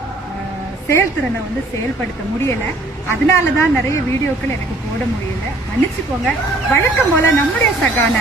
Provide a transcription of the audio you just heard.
செயல்திறனை வந்து செயல்படுத்த முடியலை. அதனால தான் நிறைய வீடியோக்கள் எனக்கு போட முடியல, மன்னிச்சுக்கோங்க. வழக்கம் போல நம்முடைய சகானா.